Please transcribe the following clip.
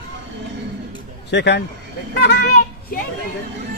Shake hand.